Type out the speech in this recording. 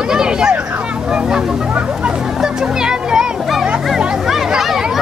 تشوفني عامل.